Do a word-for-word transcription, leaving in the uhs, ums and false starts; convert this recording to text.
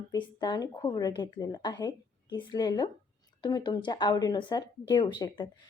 पिस्ता आणि खोबरं घेतलेलं आहे किसलेलं. तुम्ही तुमच्या आवडीनुसार घेऊ शकतात.